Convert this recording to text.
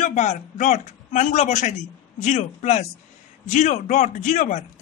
বার dot মানগুলো বসাই দিই, 0 plus 0 dot 0 বার।